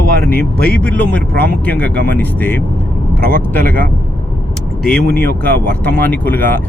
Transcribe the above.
వారిని బైబిల్లో మీరు ప్రాముఖ్యంగా గమనిస్తే ప్రవక్తలుగా, దేవుని యొక్క వర్తమానికులుగా.